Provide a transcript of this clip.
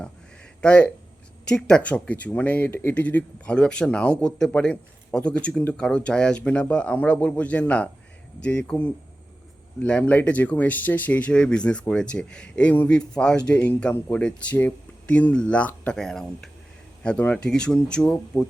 তাই ঠিকঠাক সব কিছু, মানে এটি যদি ভালো ব্যবসা নাও করতে পারে, অত কিছু কিন্তু কারো যায় আসবে না, বা আমরা বলবো যে না, যেরকম ল্যাম্পলাইটে যেরকম এসছে সেই হিসেবে বিজনেস করেছে। এই movie first day income করেছে 3 লাখ টাকা অ্যারাউন্ড। হ্যাঁ, তোমরা ঠিকই শুনছো।